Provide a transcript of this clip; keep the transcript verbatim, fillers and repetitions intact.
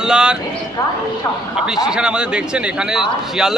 শিয়ালদার আপনি স্টেশন আমাদের দেখছেন, এখানে শিয়ালদা।